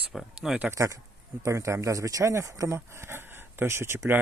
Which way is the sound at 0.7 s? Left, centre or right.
Right.